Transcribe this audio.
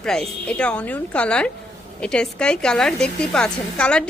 Price. এটা onion colour, এটা sky colour, দেখতেই পাচ্ছেন কালার।